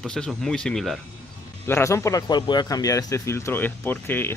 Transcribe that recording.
Proceso es muy similar. La razón por la cual voy a cambiar este filtro es porque